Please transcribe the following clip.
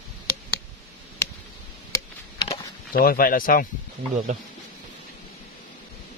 Rồi vậy là xong, không được đâu.